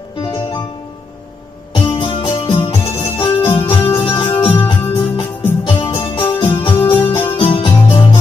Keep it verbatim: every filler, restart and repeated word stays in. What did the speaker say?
(no speech)